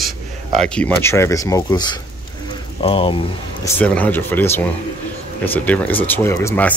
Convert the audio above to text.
I keep my Travis Mochas. It's 700 for this one. It's a different, it's a 12. It's my